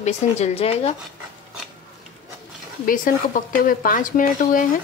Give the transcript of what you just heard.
बेसन जल जाएगा। बेसन को पकते हुए 5 मिनट हुए हैं।